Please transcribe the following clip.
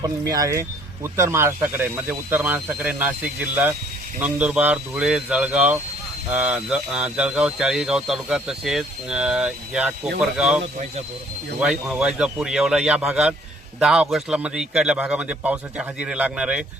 पण मी आहे उत्तर महाराष्ट्राकडे, म्हणजे उत्तर महाराष्ट्राकडे नाशिक जिल्हा, नंदुरबार, धुळे, जळगाव, जळगाव चाळीसगाव तालुका, तसेच या कोपरगाव, वैजापूर, येवला या भागात 10 ऑगस्टला म्हणजे इकडल्या भागामध्ये पावसाची हजेरी लागणार आहे.